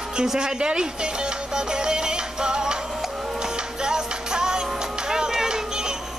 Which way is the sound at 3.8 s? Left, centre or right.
Right.